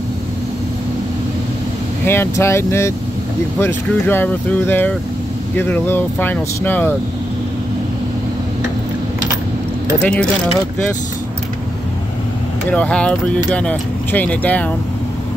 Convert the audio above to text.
Hand tighten it. You can put a screwdriver through there, give it a little final snug. But then you're going to hook this, you know, however you're going to chain it down.